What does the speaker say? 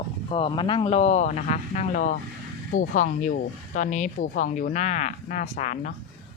ก็มานั่งรอนะคะ นั่งรอปู่ผ่องอยู่ ตอนนี้ปู่ผ่องอยู่หน้าศาลเนาะ